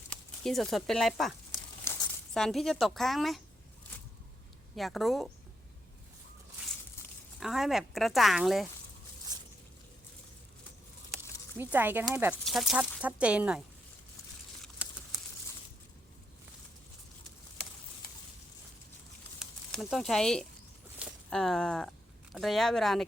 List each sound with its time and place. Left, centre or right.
0.4 s speech: centre
1.8 s speech: centre
4.7 s speech: centre
7.3 s speech: centre
9.3 s a sound: centre
11.1 s a sound: centre
12.3 s speech: centre
19.7 s speech: centre